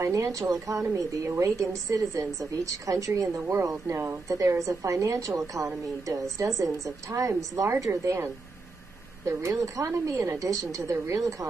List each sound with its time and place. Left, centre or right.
0.0 s a woman's voice: right
4.3 s a woman's voice: right
9.2 s a woman's voice: right